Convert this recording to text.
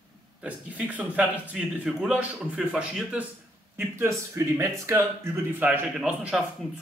Das ist die Fix- und Fertigzwiebel für Gulasch und für Faschiertes gibt es für die Metzger über die Fleischergenossenschaften.